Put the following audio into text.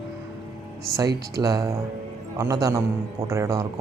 சைட்டில் அன்னதானம் போடுற இடம் இருக்கும்.